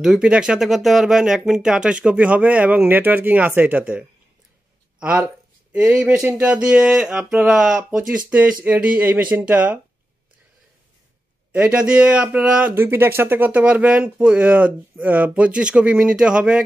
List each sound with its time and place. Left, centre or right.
0.0 s speech: centre
5.7 s speech: centre
8.3 s speech: right
11.5 s speech: centre
12.7 s speech: right; by 16.6 s centre